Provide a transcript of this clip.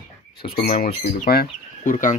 Să scot mai mulți pui după aia. Curcan.